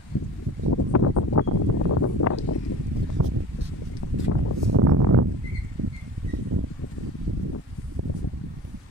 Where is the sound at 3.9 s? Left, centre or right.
Left.